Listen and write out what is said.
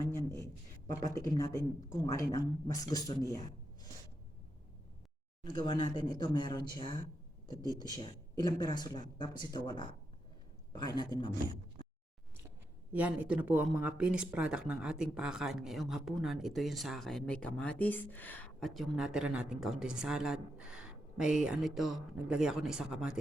Yan eh. Papatikim natin kung alin ang mas gusto niya. Nagawa natin ito, meron siya. Ito dito siya. Ilang piraso lang. Tapos ito wala. Pakain natin mamaya. Yan, ito na po ang mga finished product ng ating pakain ngayong hapunan. Ito yung sa akin. May kamatis at yung natira natin kaunting salad. May ano ito, naglagay ako ng isang kamatis.